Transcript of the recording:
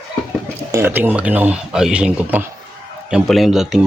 Ang ating makina, ayusin ko pa. Yan pala yung dating.